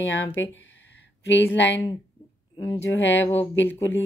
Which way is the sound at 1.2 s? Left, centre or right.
Left.